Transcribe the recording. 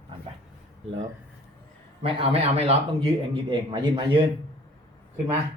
อ่านไป Love ไม่เอาไม่เอาไม่ล้อมต้องยืดเองยืดเองมายืนมายืน ขึ้นมา